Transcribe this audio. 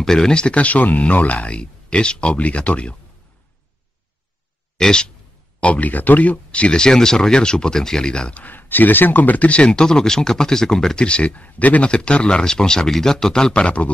Pero en este caso no la hay. Es obligatorio. Es obligatorio si desean desarrollar su potencialidad. Si desean convertirse en todo lo que son capaces de convertirse, deben aceptar la responsabilidad total para producir.